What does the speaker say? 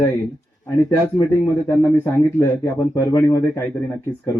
येईल. आणि त्याच मीटिंगमध्ये त्यांना मी सांगितलं की आपण परभणीमध्ये काहीतरी नक्कीच करू.